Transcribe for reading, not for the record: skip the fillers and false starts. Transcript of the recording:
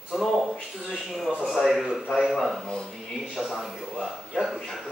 その必需品を支える台湾の二輪車産業は約100